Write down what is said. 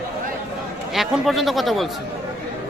এখন পর্যন্ত কত বলছে?